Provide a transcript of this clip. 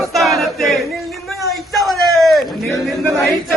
പ്രസ്ഥാനത്തെ മുന്നിൽ നിന്ന് നയിച്ചവരെ, മുന്നിൽ നിന്ന് നയിച്ച.